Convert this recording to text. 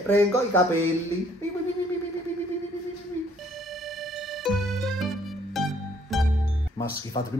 Prego, i capelli. M'ha schifato.